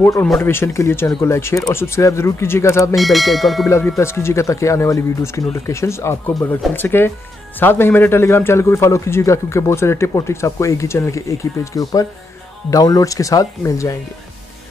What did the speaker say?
Support और motivation के लिए चैनल को लाइक, शेयर और सब्सक्राइब जरूर कीजिएगा। साथ में ही बेल के आइकॉन को भी लाजमी प्रेस कीजिएगा ताकि आने वाली वीडियोस की नोटिफिकेशंस आपको बर वक्त मिल सके। साथ में ही मेरे टेलीग्राम चैनल को भी फॉलो कीजिएगा क्योंकि बहुत सारे टिप और ट्रिक्स आपको एक ही चैनल के एक ही पेज के ऊपर डाउनलोड्स के साथ मिल जाएंगे।